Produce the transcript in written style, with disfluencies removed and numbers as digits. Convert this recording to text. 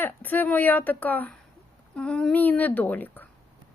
Це моя така, мій недолік.